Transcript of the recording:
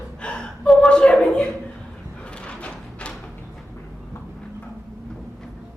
Поможи мені!